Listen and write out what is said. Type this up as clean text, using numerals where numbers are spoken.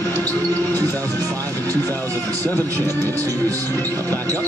2005 and 2007 champions. He was a backup.